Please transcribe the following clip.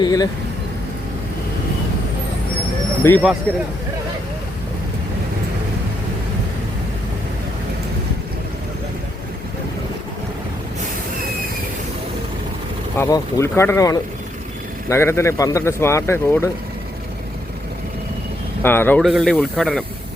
B Bhaskaran. അപ്പോൾ ഉദ്ഘാടനമാണ് നഗരത്തിലെ 12 smart റോഡുകളുടെ ഉദ്ഘാടനം.